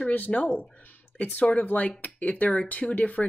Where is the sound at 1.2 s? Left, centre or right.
Left.